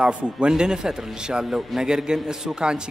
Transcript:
ጻፉ። ወንድን እፈጥርልሻለሁ፣ ነገር ግን እሱ ከአንቺ